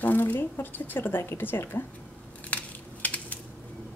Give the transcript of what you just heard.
ചുവന്നുള്ളി കുറച്ച് ചെറുതാക്കിയിട്ട് ചേർക്കാം.